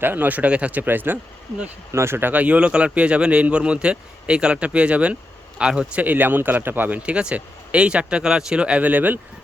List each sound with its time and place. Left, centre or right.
0.0 s speech: right